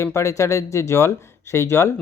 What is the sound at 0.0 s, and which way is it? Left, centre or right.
Speech, left.